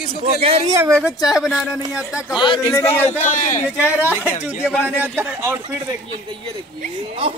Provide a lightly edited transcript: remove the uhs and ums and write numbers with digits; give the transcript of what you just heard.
वो कह रही है मेरे को चाय बनाना नहीं आता, कपड़े धुलने नहीं आता, ये कह रहा है चूतिया बनाने आता। आउटफिट देखिए इनका, ये देखिए।